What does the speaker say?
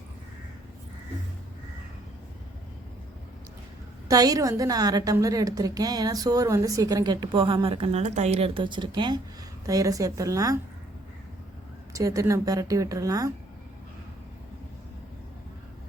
தயிர் வந்து நான் அரை டம்ளர் எடுத்திருக்கேன். ஏன்னா சோறு வந்து சீக்கிரம் கெட்டு போகாமல் இருக்கனால தயிர் எடுத்து வச்சுருக்கேன். தயிரை சேர்த்துடலாம். சேர்த்துட்டு நம்ம பெரட்டி விட்டுறலாம்.